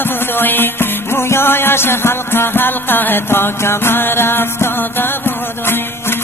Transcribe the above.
بود، مویایش حلقه حلقه تا کمر افتاده بود.